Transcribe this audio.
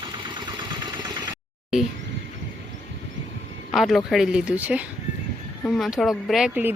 આટલો ખેડી લીધું છે. હમણાં થોડોક બ્રેક લીધો.